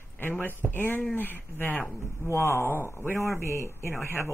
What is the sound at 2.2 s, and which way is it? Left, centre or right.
Speech, left.